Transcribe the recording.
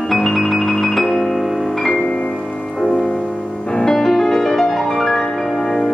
(no speech)